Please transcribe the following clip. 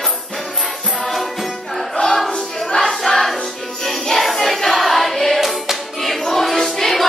Коровушки, лошадушки и несколько овец. И будешь ты.